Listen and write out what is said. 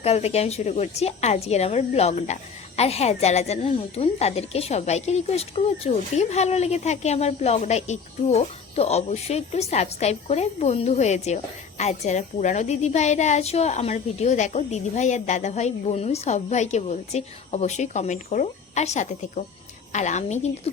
সকাল থেকে আমি শুরু করছি আজকের আমার ব্লগটা। আর হ্যাঁ, যারা যারা নতুন তাদেরকে সবাইকে রিকোয়েস্ট করবো, যদি ভালো লেগে থাকে আমার ব্লগটা একটুও, তো অবশ্যই একটু সাবস্ক্রাইব করে বন্ধু হয়ে যেও। আর যারা পুরানো দিদিভাইরা আছো, আমার ভিডিও দেখো, দিদিভাই আর দাদাভাই বনু সব ভাইকে বলছি অবশ্যই কমেন্ট করো আর সাথে থেকো। আর আমি কিন্তু